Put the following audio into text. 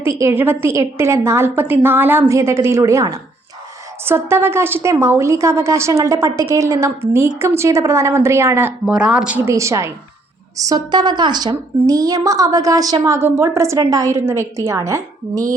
1978-ലെ 44-ാം ഭേദഗതിയിലൂടെയാണ്. സ്വത്തവകാശത്തെ മൗലികാവകാശങ്ങളുടെ പട്ടികയിൽ നിന്നും നീക്കം ചെയ്ത പ്രധാനമന്ത്രിയാണ് മൊറാർജി ദേശായി. സ്വത്തവകാശം നിയമ അവകാശമാകുമ്പോൾ പ്രസിഡന്റായിരുന്ന വ്യക്തിയാണ്.